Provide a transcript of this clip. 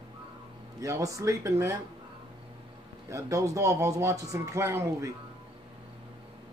Yeah, I was sleeping, man. I dozed off. I was watching some clown movie.